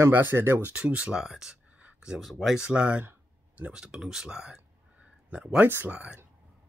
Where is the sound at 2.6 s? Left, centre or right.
Right.